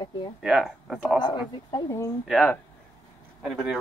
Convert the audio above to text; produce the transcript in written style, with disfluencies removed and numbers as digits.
With you. Yeah, that's awesome. That was exciting. Yeah. Anybody